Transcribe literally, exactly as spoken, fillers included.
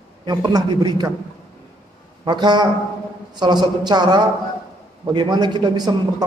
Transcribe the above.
Yang pernah diberikan. Maka salah satu cara bagaimana kita bisa mempertanggungjawabkan